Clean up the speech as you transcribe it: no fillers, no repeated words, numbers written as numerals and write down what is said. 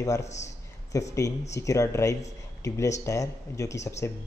R15 Secura Drive tubeless tyre, जो कि सबसे।